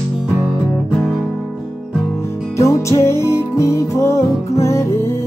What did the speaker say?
Don't take me for granted.